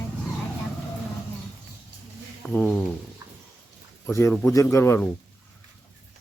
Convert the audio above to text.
પછી એનું પૂજન કરવાનું.